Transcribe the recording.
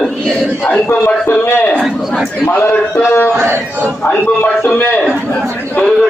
அன்பு மட்டுமே மலரட்டும், அன்பு மட்டுமே பெருகட்டும்.